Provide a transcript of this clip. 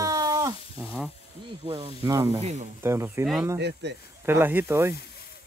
Ajá. Hijo de don No, hombre. Rufino. Don Rufino, no. Relajito hoy.